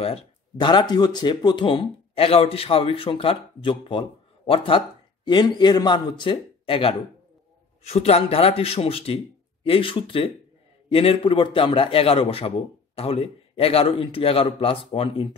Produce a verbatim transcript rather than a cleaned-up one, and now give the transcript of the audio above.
ধারাটি হচ্ছে প্রথম এগারোটি স্বাভাবিক সংখ্যার যোগফল, অর্থাৎ এন এর মান হচ্ছে এগারো। সুতরাং ধারাটির সমষ্টি, এই সূত্রে এন এর পরিবর্তে আমরা এগারো বসাবো, তাহলে এগারো ইন্টু এগারো plus one into.